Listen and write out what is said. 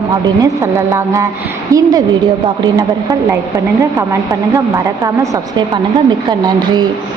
அப்படின்னு சொல்லலாங்க. இந்த வீடியோ பார்க்கக்கூடிய நபர்கள் லைக் பண்ணுங்கள், கமெண்ட் பண்ணுங்கள், மறக்காமல் சப்ஸ்கிரைப் பண்ணுங்கள். மிக்க நன்றி.